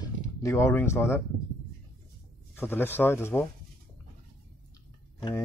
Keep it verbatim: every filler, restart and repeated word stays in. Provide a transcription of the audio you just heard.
New O-rings like that for the left side as well. And